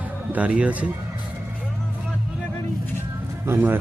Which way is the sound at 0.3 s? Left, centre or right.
Right.